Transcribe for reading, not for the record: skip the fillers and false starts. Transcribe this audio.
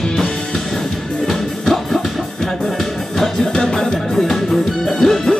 콕콕 가도 터질 것만 같은.